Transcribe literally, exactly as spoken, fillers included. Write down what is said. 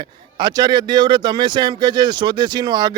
આચાર્ય દેવવ્રત હંમેશા એમ કહે છે, સ્વદેશીનો આગ્રહ.